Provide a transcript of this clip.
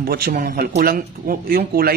Lambot siya mga mahal. Kulang yung kulay.